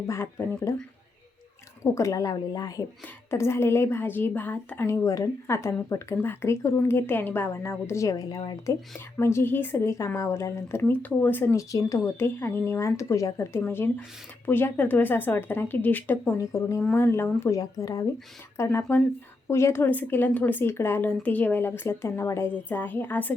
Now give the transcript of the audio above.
भात पण इकडं कुकरला लावलेला आहे. तर झालेलं आहे भाजी, भात आणि वरण. आता मी पटकन भाकरी करून घेते आणि बाबांना अगोदर जेवायला वाढते. म्हणजे ही सगळी कामं आवरल्यानंतर मी थोडंसं निश्चिंत होते आणि निवांत पूजा करते. म्हणजे पूजा करते वेळेस असं वाटतं ना की डिस्टर्ब कोणी करू नये, मन लावून पूजा करावी. कारण आपण पूजा थोडंसं केलं आणि थोडंसं इकडं आलं आणि ते जेवायला बसलं त्यांना वाढायचं आहे असं.